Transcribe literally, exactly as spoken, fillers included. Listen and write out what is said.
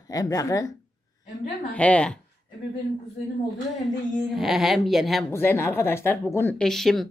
Emre? Emre mi? He. Emre benim kuzenim oluyor hem de yeğenim oluyor. He, hem yeğen hem kuzen arkadaşlar. Bugün eşim.